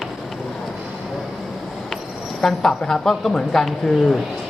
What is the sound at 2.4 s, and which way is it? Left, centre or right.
Speech, centre.